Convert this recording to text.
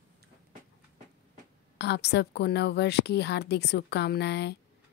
आप सबको नववर्ष की हार्दिक शुभकामनाएं।